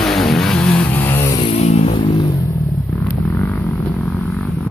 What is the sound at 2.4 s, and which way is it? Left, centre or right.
Vehicle, left.